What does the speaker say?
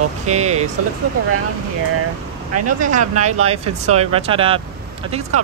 Okay, so let's look around here. I know they have nightlife in Soi Ratchada. I think it's called